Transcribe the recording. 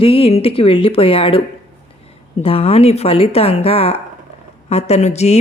తిరిగి ఇంటికి వెళ్ళిపోయాడు. దాని ఫలితంగా అతను.